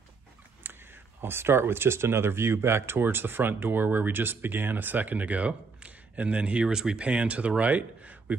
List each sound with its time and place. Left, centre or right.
0.7 s a sound: right
1.2 s speech: right
6.7 s speech: centre
7.0 s speech: right